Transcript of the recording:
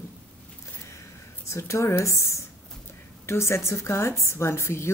So Taurus, two sets of cards, one for you.